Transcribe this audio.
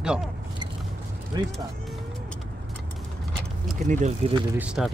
Go. Restart. Kini they'll give it a restart.